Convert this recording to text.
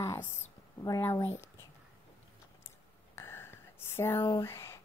Were awake. So.